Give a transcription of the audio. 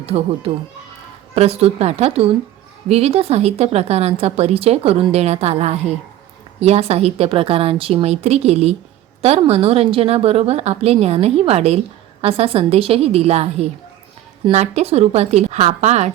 होतो. प्रस्तुत पाठातून विविध साहित्य प्रकारांचा परिचय करून देण्यात आला आहे. या साहित्य प्रकारांशी मैत्री केली तर मनोरंजनाबरोबर आपले ज्ञानही वाढेल असा संदेशही दिला आहे. नाट्य स्वरूपातील हा पाठ.